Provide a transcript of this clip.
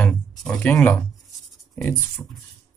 ஓகேங்களா? இட்ஸ்.